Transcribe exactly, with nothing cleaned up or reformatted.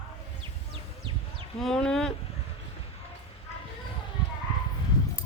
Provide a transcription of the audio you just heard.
மூணு.